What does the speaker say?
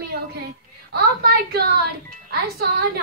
Okay. Oh my god! I saw an